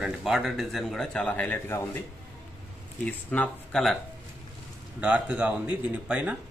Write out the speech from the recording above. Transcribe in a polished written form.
Border design కూడా చాలా హైలైట్గా ఉంది. ఈ స్నఫ్ కలర్ డార్క్గా ఉంది. దీనిపైన.